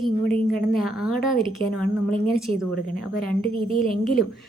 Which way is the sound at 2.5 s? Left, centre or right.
Left.